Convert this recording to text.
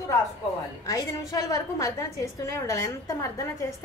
రాసుకోవాలి. 5 నిమిషాల వరకు మర్దన చేస్తూనే ఉండాలి. ఎంత మర్దన చేస్తే